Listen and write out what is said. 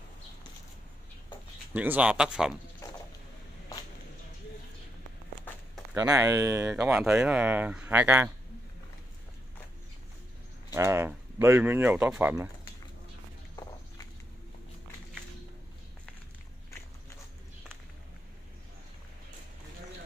Những do tác phẩm. Cái này các bạn thấy là hai cang. À, đây mới nhiều tác phẩm này.